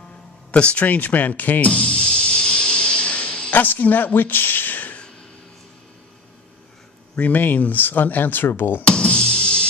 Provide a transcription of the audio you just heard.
The strange man came, asking that which remains unanswerable.